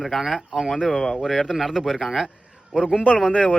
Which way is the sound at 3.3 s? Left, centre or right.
Left.